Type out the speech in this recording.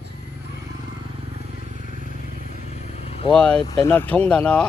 Ua pem no tshoob ntag no.